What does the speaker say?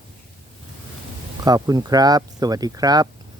ขอบคุณครับ สวัสดีครับ